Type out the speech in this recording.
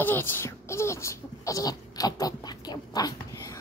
Idiot, you idiot, you idiot. Get back here.